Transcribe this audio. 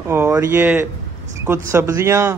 और ये कुछ सब्जियां।